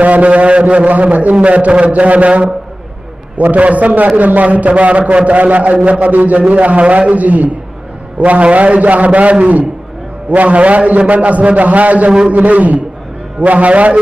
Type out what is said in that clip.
تعالى يا ولي الرحمة، إنا توجهنا وتوصلنا إلى الله تبارك وتعالى أن يقضي جميع هوائجه وهوائج أحبابه وهوائج من أسند حاجة إليه وهوائج.